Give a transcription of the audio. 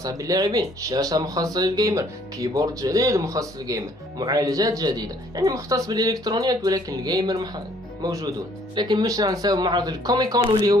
باللاعبين، شاشة مخصصة لل gamer، keyboard جديد مخصص لل gamer، معالجات جديدة، يعني مختص بالإلكترونيات، ولكن ال gamer موجودون. لكن مش ننساو معرض الكوميكون واللي هو.